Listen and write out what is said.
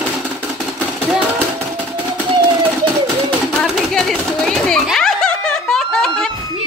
Abigail is winning.